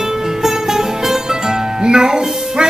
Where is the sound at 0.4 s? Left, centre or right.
Centre.